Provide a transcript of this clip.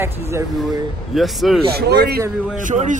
Taxis everywhere. Yes, sir. Shorties everywhere. Shorties.